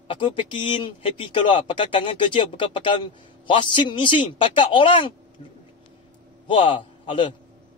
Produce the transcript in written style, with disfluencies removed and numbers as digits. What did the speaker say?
Aku bikin happy keluar pakai tangan kerja, bukan pakai washing machine, pakai orang. Wah, ada.